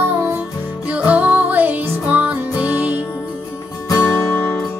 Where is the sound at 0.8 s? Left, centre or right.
Centre.